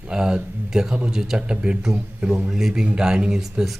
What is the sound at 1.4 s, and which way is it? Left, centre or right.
A man's voice, centre.